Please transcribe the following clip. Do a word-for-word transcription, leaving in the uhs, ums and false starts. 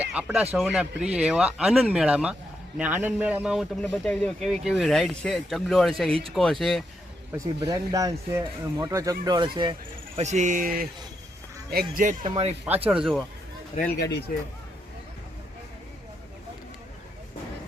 આપણા સૌના પ્રિય એવા આનંદ મેળામાં. ને આનંદ મેળામાં હું તમને બતાવી દઉં કેવી કેવી રાઈડ છે. ચકડોળ છે, હિંચકો છે, પછી બ્રેક ડાન્સ છે, મોટો ચકડોળ છે. પછી એક્ઝેક્ટ તમારી પાછળ જુઓ, રેલગાડી છે.